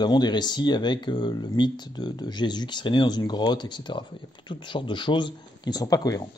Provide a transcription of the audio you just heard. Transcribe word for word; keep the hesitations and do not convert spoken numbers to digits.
Avons des récits avec le mythe de, de Jésus qui serait né dans une grotte, et cetera. Enfin, il y a toutes sortes de choses qui ne sont pas cohérentes.